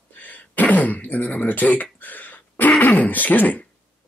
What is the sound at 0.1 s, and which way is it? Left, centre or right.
Throat clearing, left.